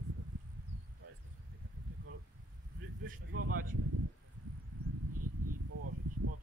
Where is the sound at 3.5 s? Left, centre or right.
Right.